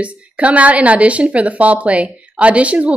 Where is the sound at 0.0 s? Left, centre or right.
Right.